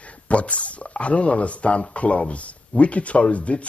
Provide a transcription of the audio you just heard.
But I don't understand clubs. Wikki Tourists did.